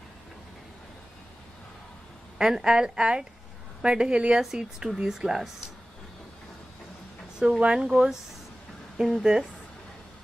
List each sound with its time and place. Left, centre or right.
2.3 s speech: centre
7.3 s speech: centre